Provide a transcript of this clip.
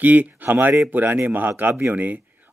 कि हमारे पुराने महाकाव्यों ने।